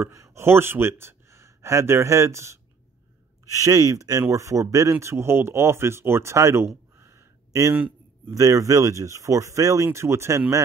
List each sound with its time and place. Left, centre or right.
0.0 s speech: right
5.0 s speech: right
7.0 s a sound: right
8.3 s speech: right